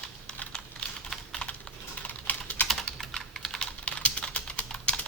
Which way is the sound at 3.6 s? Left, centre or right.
Left.